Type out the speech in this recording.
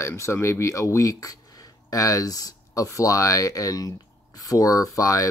So maybe a week as a fly and 4 or 5